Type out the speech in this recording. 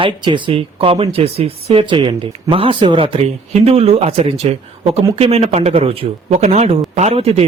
Like చేసి, comment చేసి, share చేయండి. మహాశివరాత్రి హిందువులు ఆచరించే ఒక ముఖ్యమైన పండగ రోజు. ఒకనాడు పార్వతీదేవి